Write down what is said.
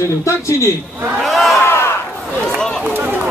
Так чи ні?